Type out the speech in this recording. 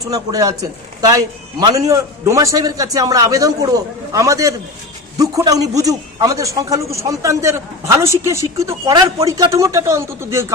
করে আছেন। তাই মাননীয় ডোমা সাহেবের কাছে আমরা আবেদন করব, আমাদের দুঃখটা উনি বুঝুক, আমাদের সংখ্যালঘু সন্তানদের ভালো শিক্ষায় শিক্ষিত করার পরিকাঠামোটা অন্তত।